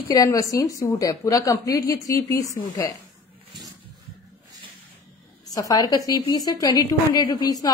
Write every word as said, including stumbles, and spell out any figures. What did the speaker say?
किरण Wasim suit है पूरा complete, ये three piece suit है, सफायर का थ्री पीस है, twenty two hundred rupees में।